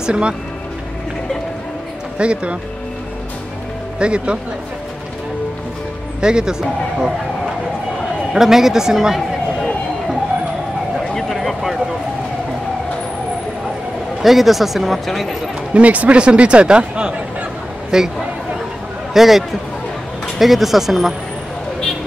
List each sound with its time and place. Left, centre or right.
0.0 s speech: centre
2.1 s speech: right
4.0 s speech: right
6.2 s a man's voice: centre
8.3 s a man's voice: centre
11.1 s a sound: centre
14.2 s speech: centre
15.7 s a man's voice: right; by 18.1 s centre
19.1 s speech: centre